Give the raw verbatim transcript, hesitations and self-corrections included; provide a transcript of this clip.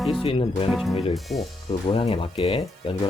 낄 수 있는 모양이 정해져 있고 그 모양에 맞게 연결.